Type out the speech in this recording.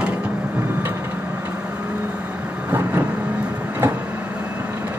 (no speech)